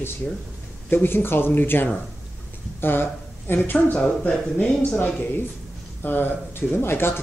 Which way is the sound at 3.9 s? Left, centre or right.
Centre.